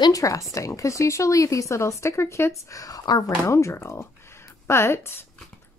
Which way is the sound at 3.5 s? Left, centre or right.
Left.